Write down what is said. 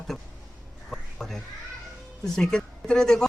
পারে। তো সেক্ষেত্রে দেখো।